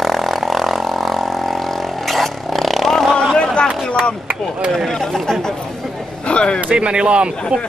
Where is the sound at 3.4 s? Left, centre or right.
Left.